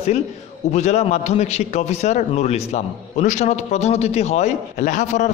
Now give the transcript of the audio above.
উপজেলা মাধ্যমিক শিক্ষা অফিসার নুরুল ইসলাম। অনুষ্ঠানত প্রধান অতিথি হয় লেহাফরার।